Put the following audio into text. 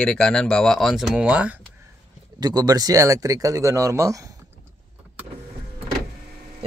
Kiri kanan bawah on semua. Cukup bersih, electrical juga normal.